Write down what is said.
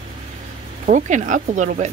Broken up a little bit.